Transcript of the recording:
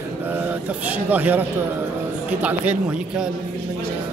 تفشي ظاهرة القطاع الغير مهيكل من.